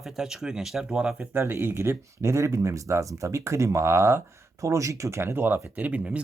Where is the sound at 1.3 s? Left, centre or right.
Right.